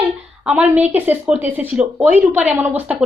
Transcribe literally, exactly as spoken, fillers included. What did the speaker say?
আমার মেয়েকে শেষ করতে এসেছিল, ওই রূপার এমন অবস্থা।